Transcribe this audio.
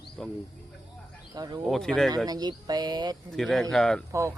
ต้อง ก็รู้ โอ้ที่แรกก็ วันนั้นนะ28 ที่แรกถ้า พ่อ